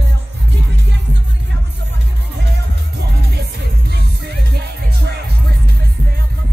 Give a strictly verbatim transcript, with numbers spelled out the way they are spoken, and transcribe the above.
Keep it gangsta for the cowards, so I give them hell. Call me misfit, licks for the game and trash. Riskless now, 'cause